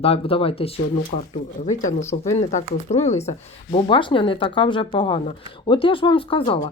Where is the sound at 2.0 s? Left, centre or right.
Centre.